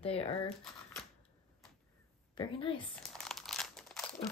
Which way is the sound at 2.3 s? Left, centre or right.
Centre.